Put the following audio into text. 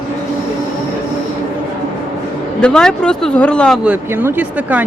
Давай просто з горла вип'ємо, ну ті стаканчики.